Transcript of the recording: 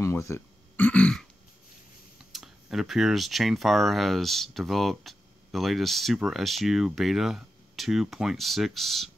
With it. It appears Chainfire has developed the latest Super SU Beta 2.6.